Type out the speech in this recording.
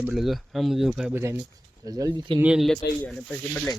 એટલે જો આમ જો ભાઈ બધાને, તો જલ્દીથી નીણ લેતા આવીએ અને પછી બદલાઈ.